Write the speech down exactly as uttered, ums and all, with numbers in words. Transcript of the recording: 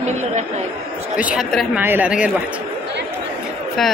مين اللي رايح معاك؟ مفيش حد رايح معايا، لا أنا جاية لوحدي. ف.